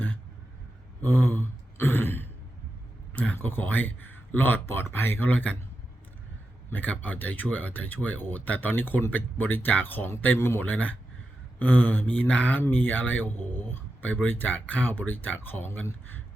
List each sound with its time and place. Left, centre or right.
1.0 s throat clearing: left
3.1 s speech: left
6.7 s speech: left